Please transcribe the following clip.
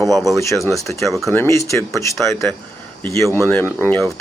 Величезна стаття в "Економісті". Почитайте, є в мене в.